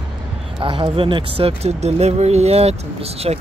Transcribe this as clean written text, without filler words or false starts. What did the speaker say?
I haven't accepted delivery yet. I'm just checking.